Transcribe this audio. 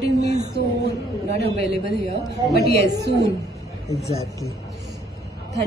Is so not available here, but yes, soon. Exactly.